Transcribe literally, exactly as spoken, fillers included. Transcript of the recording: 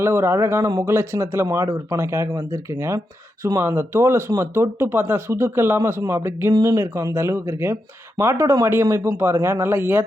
நல்ல ஒரு அழகான முகலட்சணத்தில் மாடு விற்பனைக்காக வந்திருக்குங்க. சும்மா அந்த தோலை சும்மா தொட்டு பார்த்தா சுதுக்கு இல்லாமல் சும்மா அப்படியே கின்னுன்னு இருக்கும், அந்த அளவுக்கு இருக்குது. மாட்டோட மடியமைப்பும் பாருங்கள், நல்லா ஏ.